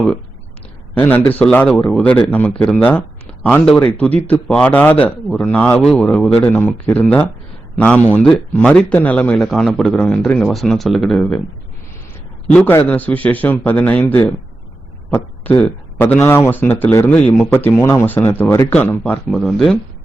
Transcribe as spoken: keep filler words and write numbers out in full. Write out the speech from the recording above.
நன்றி சொல்லாத ஒரு உதடு நமக்கு இருந்தா, ஆண்டவரை துதித்து பாடாத ஒரு நாவு ஒரு உதடு நமக்கு இருந்தா, நாம் வந்து மரித்த நிலைமையில காணப்படுகிறோம் என்று இங்க வசனம் சொல்லுகிறது. லூக்கா எழுதின சுவிசேஷம் பதினைந்து பத்து பதினாலாம் வசனத்திலிருந்து முப்பத்தி மூணாம் வசனத்து வரைக்கும் நம்ம பார்க்கும்போது வந்து.